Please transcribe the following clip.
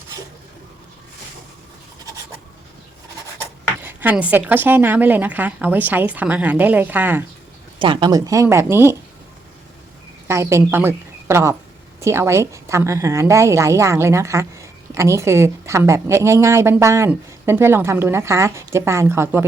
หั่นเสร็จก็แช่น้ำไว้เลยนะคะ เอาไว้ใช้ทำอาหารได้เลยค่ะ จากปลาหมึกแห้งแบบนี้ กลายเป็นปลาหมึกกรอบที่เอาไว้ทำอาหารได้หลายอย่างเลยนะคะ อันนี้คือทำแบบง่ายๆบ้านๆ เพื่อนๆลองทำดูนะคะ เจ๊ปานขอตัวไป